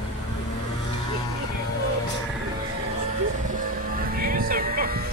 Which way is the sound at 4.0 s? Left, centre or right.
Right.